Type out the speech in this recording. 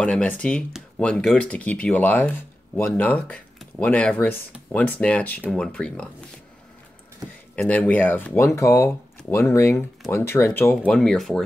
1 MST, 1 Goats to keep you alive, 1 Knock, 1 Avarice, 1 Snatch, and 1 Prima. And then we have 1 Call, 1 Ring, 1 Torrential, 1 Mirror Force.